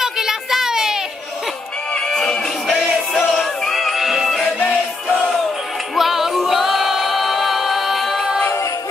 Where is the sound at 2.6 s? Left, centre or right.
Centre.